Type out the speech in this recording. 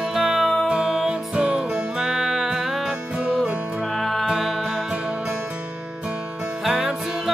Lonesome I could cry. I'm so